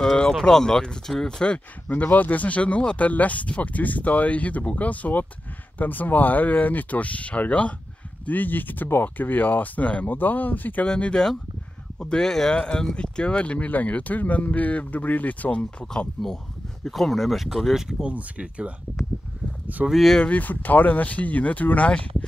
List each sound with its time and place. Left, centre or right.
0.3 s speech: centre
2.1 s speech: left
11.1 s speech: centre
16.2 s speech: centre
16.8 s speech: centre
18.0 s speech: right
19.9 s speech: centre
20.2 s speech: left